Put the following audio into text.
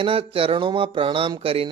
એના ચરણોમાં પ્રણામ કરીને.